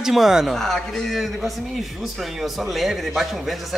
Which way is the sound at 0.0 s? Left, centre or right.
Centre.